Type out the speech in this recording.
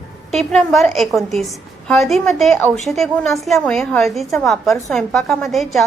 टीप number 29, हळदीमध्ये औषधे गुण असल्यामुळे हळदीचा वापर स्वयंपाकामध्ये जास्त.